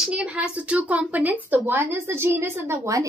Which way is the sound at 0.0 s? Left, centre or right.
Centre.